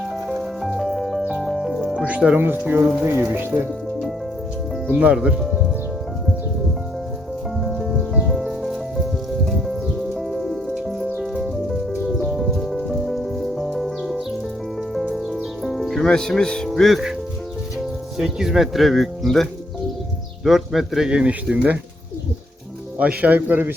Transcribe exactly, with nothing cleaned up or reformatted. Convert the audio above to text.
Kuşlarımız görüldüğü gibi işte bunlardır. Kümesimiz büyük. sekiz metre büyüklüğünde, dört metre genişliğinde. Aşağı yukarı bir